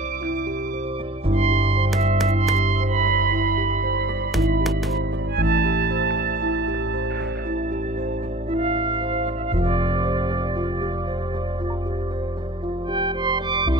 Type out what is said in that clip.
(no speech)